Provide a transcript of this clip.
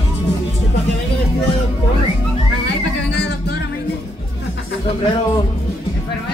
Y para que venga vestida de doctora. Ajá, y para que venga de doctora, imagínate. Un sombrero.